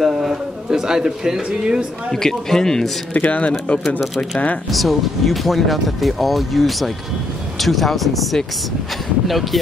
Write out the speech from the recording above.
There's either pins you use. You get pins. Stick it on and it opens up like that. So you pointed out that they all use like 2006 Nokia.